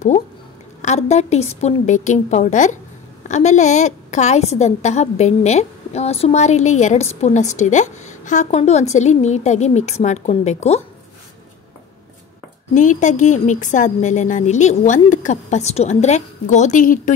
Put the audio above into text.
ಅರ್ಧ tea spoon baking powder, ಆಮೇಲೆ ಕಾಯಿಸಿದಂತಹ ಬೆಣ್ಣೆ ಸುಮಾರು ಇಲ್ಲಿ 2 ಸ್ಪೂನಷ್ಟಿದೆ, ಹಾಕ್ಕೊಂಡು ಒಂದ್ಸಲಿ ನೀಟಾಗಿ ಮಿಕ್ಸ್ ಮಾಡ್ಕೊಳ್ಬೇಕು. ನೀಟಾಗಿ ಮಿಕ್ಸ್ ಆದಮೇಲೆ ನಾನಿಲ್ಲಿ 1 ಕಪ್ಪಷ್ಟು, ಅಂದರೆ ಗೋಧಿ ಹಿಟ್ಟು.